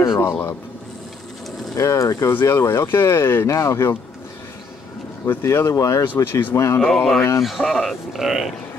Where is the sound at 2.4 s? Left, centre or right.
Left.